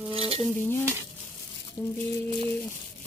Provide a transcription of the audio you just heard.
Umbinya, umbi.